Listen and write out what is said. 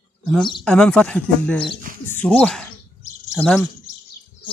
تمام، امام فتحه السروح. تمام.